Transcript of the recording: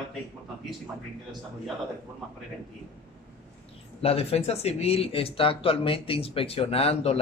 Importantísima que hay que desarrollarla de forma preventiva. La Defensa Civil está actualmente inspeccionando.